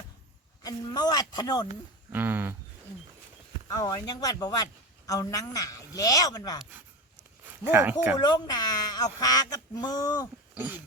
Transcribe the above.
อันมาวัดถนน เอาอันยังวัดบ่วัด เอาหนังหนาอีกแล้วมันว่า หมู่คู่ลงหนา เอาขากับมือ ตีน